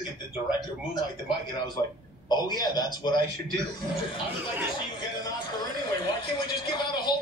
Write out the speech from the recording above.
Give the director Moonlight the mic, and I was like, oh yeah, that's what I should do. I would like to see you get an Oscar anyway. Why can't we just give out a whole